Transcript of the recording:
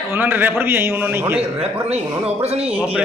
उन्होंने रेफर भी यहीं उन्होंने किया? रेफर नहीं, उन्होंने ऑपरेशन ही यहीं किया।